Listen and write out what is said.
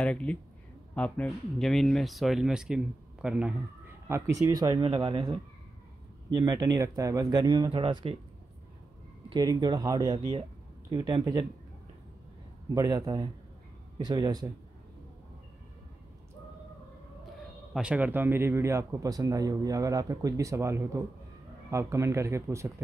Directly आपने ज़मीन में, सॉइल में इसकी करना है। आप किसी भी सॉइल में लगा लें इसे, ये मैटर नहीं रखता है। बस गर्मियों में थोड़ा इसकी केयरिंग थोड़ा हार्ड हो जाती है क्योंकि टेम्परेचर बढ़ जाता है, इस वजह से। आशा करता हूँ मेरी वीडियो आपको पसंद आई होगी। अगर आपके कुछ भी सवाल हो तो आप कमेंट करके पूछ सकते हैं।